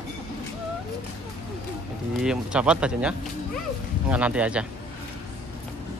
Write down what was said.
Jadi mau dicopot bajunya? Nggak, nanti aja.